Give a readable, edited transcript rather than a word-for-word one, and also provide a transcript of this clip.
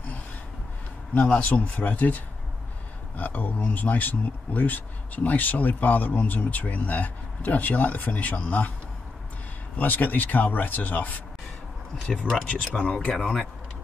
Now that's unthreaded. That all runs nice and loose. It's a nice solid bar that runs in between there. I do actually like the finish on that. But let's get these carburetors off. Let's see if a ratchet spanner will get on it.